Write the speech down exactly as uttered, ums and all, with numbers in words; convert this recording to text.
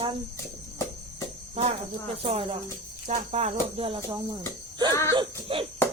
กัน ป้าก็จะไปซอยดอกจ้างป้าโลดเดือนละสองหมื่น